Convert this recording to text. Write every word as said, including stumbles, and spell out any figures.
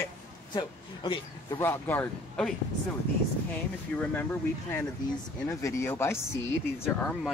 So, okay, the rock garden. Okay, so these came, if you remember, we planted these in a video by seed. These are our money.